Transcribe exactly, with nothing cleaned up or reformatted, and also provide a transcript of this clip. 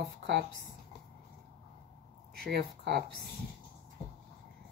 Of Cups, Three of Cups.